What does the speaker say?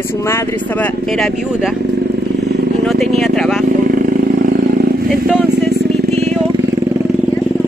Su madre era viuda y no tenía trabajo. Entonces mi tío.